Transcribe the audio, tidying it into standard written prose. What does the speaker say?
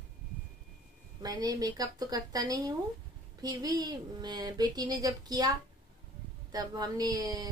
मैंने मेकअप तो करता नहीं हूँ, फिर भी बेटी ने जब किया तब हमने।